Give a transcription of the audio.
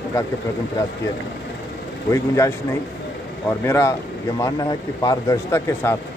प्रकार के प्रकृति प्रयास किए, कोई गुंजाइश नहीं। और मेरा ये मानना है कि पारदर्शिता के साथ।